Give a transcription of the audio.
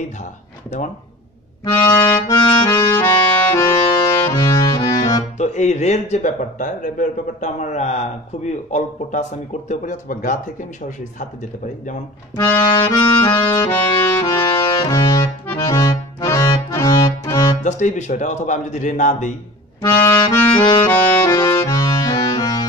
ধা, যেমন। তো এই রের যে ব্যাপারটা, রের ব্যাপারটা আমার খুবই অল্প টাচ আমি করতেও পারি, অথবা গা থেকে আমি সরাসরি সাথে যেতে পারি। যেমন জাস্ট এই বিষয়টা, অথবা আমি যদি রে না দেই।